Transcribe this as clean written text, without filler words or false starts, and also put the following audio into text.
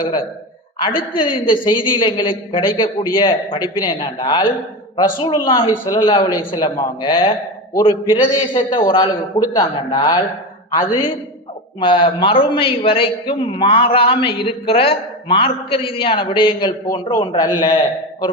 அடுத்தது இந்த செய்தியில் எங்களுக்கு கிடைக்கக்கூடிய படிப்பினை என்னென்றால், ரசூலுல்லாஹி ஸல்லல்லாஹு அலைஹி வஸல்லம் அவங்க ஒரு பிரதேசத்தை ஒரு ஆளுக்கு கொடுத்தாங்கன்றால் அது மறுமை வரைக்கும் மாறாம இருக்கிற மார்க்க ரீதியான விடயங்கள் போன்ற ஒன்று அல்ல. ஒரு